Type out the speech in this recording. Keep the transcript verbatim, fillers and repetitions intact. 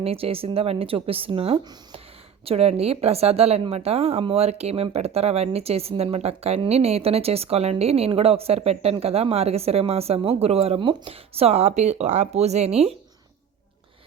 చేసిందో అవన్నీ చూపిస్తున్నా చూడండి. ప్రసాదాలు అనమాట. అమ్మవారికి ఏమేమి పెడతారో అవన్నీ చేసిందనమాట అక్క. అన్నీ నెయ్యితోనే చేసుకోవాలండి. నేను కూడా ఒకసారి పెట్టాను కదా మార్గశిర మాసము గురువారము. సో ఆ పీ ఆ పూజని.